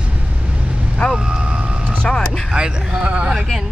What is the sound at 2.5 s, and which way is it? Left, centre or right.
Speech, right.